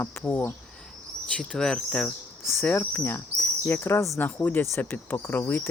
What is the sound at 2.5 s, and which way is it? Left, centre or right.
Speech, left.